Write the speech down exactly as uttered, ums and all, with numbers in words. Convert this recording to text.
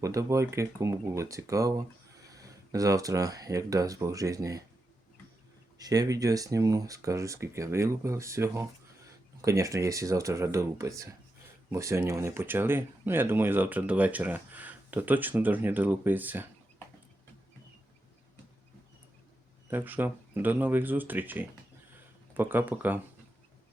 Вподобайки, кому було цікаво. Завтра, як дасть Бог жизни, ще відео зніму, скажу, скільки вилупив всього. Ну, звісно, якщо завтра вже долупиться. Бо сьогодні вони почали. Ну, я думаю, завтра до вечора то точно повинні долупитися. Так що до нових зустрічей. Пока-пока.